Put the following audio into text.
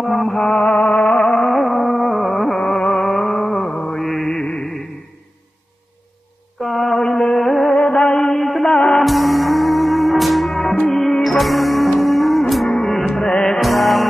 ប់ហើយ កាយលើដៃស្ដាំ ជីវិតប្រែស្រាំ។